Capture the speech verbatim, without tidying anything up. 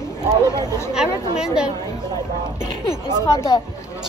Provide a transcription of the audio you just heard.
I recommend the, it's called the.